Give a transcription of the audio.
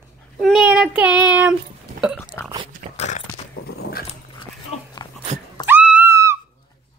Nanocam.